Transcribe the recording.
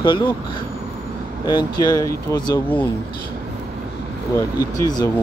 A look, and yeah, it was a wound. Well, it is a wound.